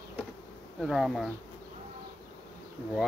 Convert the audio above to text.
Rama.